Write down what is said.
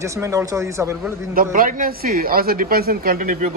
Adjustment also is available. The brightness, see, also depends on content. If you